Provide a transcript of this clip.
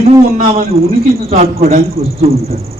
మేము ఉన్నామని ఉనికిని చాటుకోవడానికి వస్తూ ఉంటారు.